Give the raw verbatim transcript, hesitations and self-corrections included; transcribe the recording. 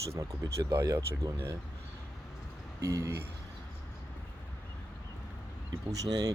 Mężczyzna kobiecie daje, a czego nie. I, i później.